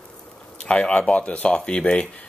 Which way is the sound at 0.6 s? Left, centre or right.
Centre.